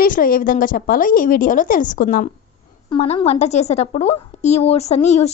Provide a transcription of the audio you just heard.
ఇంగ్లీష్లో ఏ విధంగా చెప్పాలో ఈ వీడియోలో తెలుసుకుందాం. మనం వంట చేసేటప్పుడు ఈ వర్డ్స్ అన్ని యూజ్.